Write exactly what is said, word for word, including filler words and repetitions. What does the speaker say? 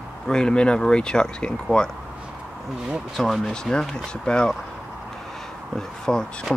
Reel them in, have a rechuck. It's getting quite, I don't know what the time is now. It's about, what is it, five, just gone.